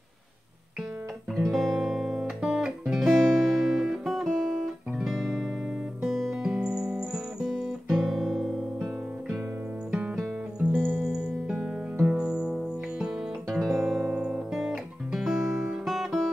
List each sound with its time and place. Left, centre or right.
1.3 s guitar: centre
6.0 s music: centre
10.6 s music: right
11.1 s music: centre
13.6 s guitar: centre